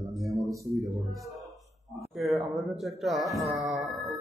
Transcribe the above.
আমাদের ছবিটা বড়। আমাদের কাছে একটা।